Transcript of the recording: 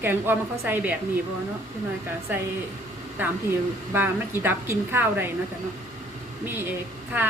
กงอ่อมเขาใส่แบบนี้บ่เนาะพี่น้อยก็ใส่ตามที่ว่ามันสิดับกลิ่นคาวได้เนาะจ้ะเนาะ มีข่า